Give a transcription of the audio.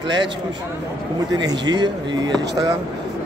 Atléticos, com muita energia, e a gente está